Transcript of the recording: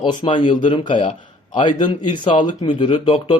Osman Yıldırımkaya, Aydın İl Sağlık Müdürü Dr.